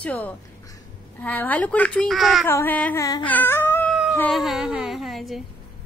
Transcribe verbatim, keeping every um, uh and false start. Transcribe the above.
হ্যাঁ, ভালো করে চুইং করে খাও। হ্যাঁ হ্যাঁ হ্যাঁ হ্যাঁ হ্যাঁ হ্যাঁ হ্যাঁ যে।